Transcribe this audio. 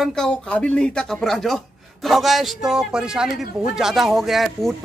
का वो काबिल नहीं था कपड़ा जो। तो गाइस, तो परेशानी भी बहुत ज़्यादा हो गया है, बहुत।